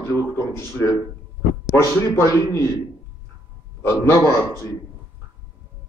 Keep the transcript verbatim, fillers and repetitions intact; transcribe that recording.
В том числе, пошли по линии новаций.